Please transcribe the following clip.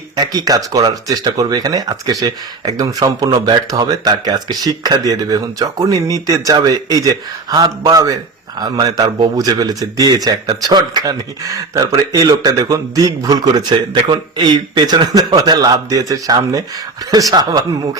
একই কাজ করার চেষ্টা করবে এখানে। আজকে সে একদম সম্পূর্ণ ব্যর্থ হবে, তাকে আজকে শিক্ষা দিয়ে দেবে। এখন যখনই নিতে যাবে, এই যে হাত বাড়াবে, মানে তার বউ বুঝে ফেলেছে, দিয়েছে একটা চটকানি। তারপরে এই লোকটা দেখুন দিক ভুল করেছে, দেখুন এই পেছনে দেওয়াতে লাভ দিয়েছে, সামনে সাবান মুখে।